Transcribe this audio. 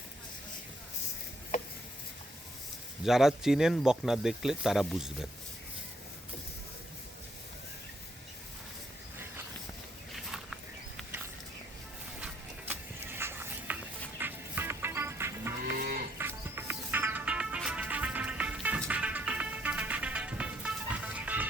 যারা চিনেন বকনা দেখলে তারা বুঝবেন।